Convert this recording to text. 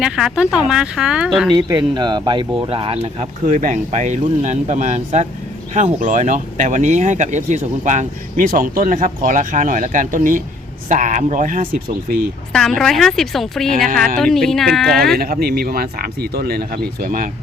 นะคะ ต้นต่อมาค่ะ ต้นนี้เป็นใบโบราณนะครับ เคยแบ่งไปรุ่นนั้นประมาณสัก 5-600 เนาะแต่วันนี้ให้กับ FC สวนคุณกวางมี 2 ต้นนะครับ ขอราคาหน่อยละกันต้นนี้ 350 ส่งฟรี 350 ส่งฟรีนะคะ ต้นนี้นะ เป็นกอเลยนะครับนี่มีประมาณ 3-4 ต้นเลยนะครับนี่สวยมาก